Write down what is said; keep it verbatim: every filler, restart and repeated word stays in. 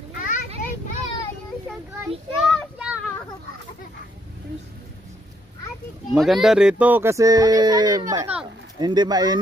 Maganda rito kasi ma- hindi mainit.